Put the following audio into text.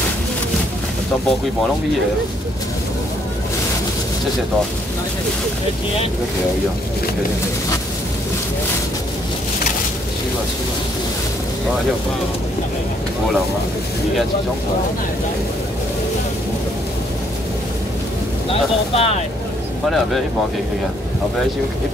全部规盘拢你的。谢谢大。你徛伊哦，你徛你。收啊收啊收啊！啊，休困，无人啊，物件集中出来。来五百。我你后壁彼盘摕去啊，后壁彼箱。